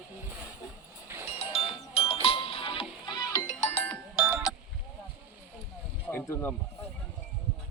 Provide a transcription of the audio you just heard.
ఎంత ఉందమ్మా?